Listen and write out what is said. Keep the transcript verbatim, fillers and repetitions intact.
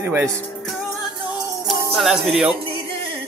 Anyways, my last video.